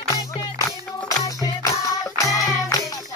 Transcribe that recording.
बेटे तीनों मजेदार।